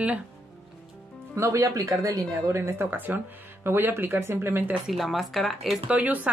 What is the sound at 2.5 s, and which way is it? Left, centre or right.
Speech, right.